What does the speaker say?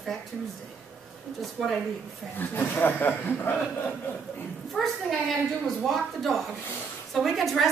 Fat Tuesday. Just what I need, Fat Tuesday. First thing I had to do was walk the dog so we could dress.